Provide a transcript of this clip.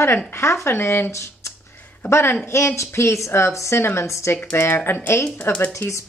About half an inch, about an inch piece of cinnamon stick there, an eighth of a teaspoon.